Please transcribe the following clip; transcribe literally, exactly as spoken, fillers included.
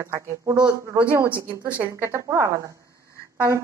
থাকে, পুরো রোজই মুছি, কিন্তু সেদিনকারটা পুরো আলাদা। তো আমি।